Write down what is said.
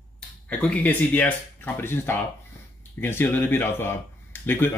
I cook it KCBS competition style. You can see a little bit of liquid.